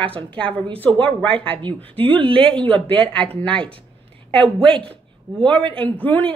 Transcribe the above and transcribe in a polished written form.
On Calvary. So what right have you? Do you lay in your bed at night, awake, worried and groaning?